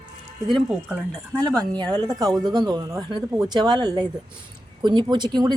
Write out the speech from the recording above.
ഇതിലും പൂക്കളുണ്ട്. നല്ല ഭംഗിയാണ്, വല്ലാത്ത കൗതുകം തോന്നുന്നു. കാരണം ഇത് പൂച്ചവാലല്ല, ഇത് കുഞ്ഞിപ്പൂച്ചയ്ക്കും കൂടി.